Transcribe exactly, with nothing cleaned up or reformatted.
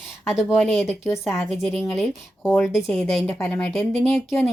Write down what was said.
അതുപോലെ ഏതൊക്കെയോ സാഹചര്യങ്ങളിൽ ഹോൾഡ് ചെയ്തതിന്റെ ഫലമായിട്ട് എന്തിനെയൊക്കെയോ.